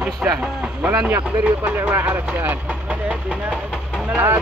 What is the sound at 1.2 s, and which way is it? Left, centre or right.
Speech, right.